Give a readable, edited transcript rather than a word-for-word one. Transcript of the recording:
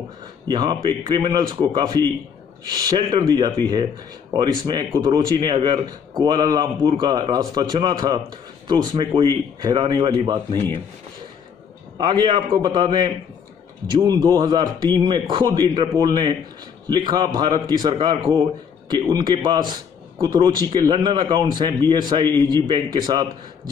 यहाँ पे क्रिमिनल्स को काफ़ी शेल्टर दी जाती है और इसमें कुतरोची ने अगर कुआलालंपुर का रास्ता चुना था तो उसमें कोई हैरानी वाली बात नहीं है। आगे आपको बता दें, जून 2003 में खुद इंटरपोल ने लिखा भारत की सरकार को कि उनके पास कुतरोची के लंदन अकाउंट्स हैं BSI AG bank के साथ।